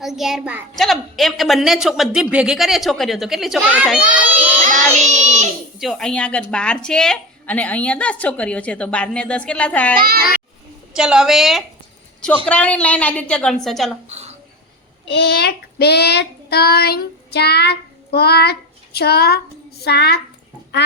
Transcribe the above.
11, 12. ચલો, એમ એ બંને બધી ભેગી કરીએ છોકરીઓ તો કેટલી છોકરીઓ થાય? 22. જો, અહીંયા આગળ 12 છે અને અહીંયા 10 છોકરીઓ છે, તો 12 ને 10 કેટલા થાય? ચલો, હવે છોકરાઓની લાઈન આદિત્ય ગણશે. ચલો. 1, 2, 3, 4, 5, 6, 7.